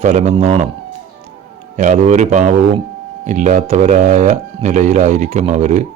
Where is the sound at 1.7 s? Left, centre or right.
Right.